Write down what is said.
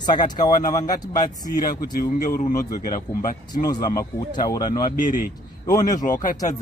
Saka tikawana vangatibatsira kuti unge uri unodzokera kumba, tinozama kutaura nevabereki iwo nezvawakatadza.